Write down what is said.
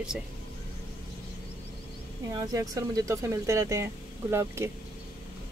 से। यहाँ से अक्सर मुझे तोहफे मिलते रहते हैं गुलाब के।